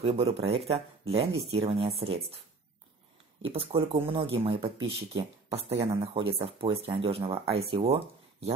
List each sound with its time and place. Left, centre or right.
0.0 s speech: right
3.4 s speech: right